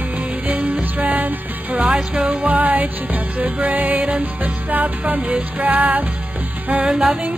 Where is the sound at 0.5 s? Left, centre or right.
Right.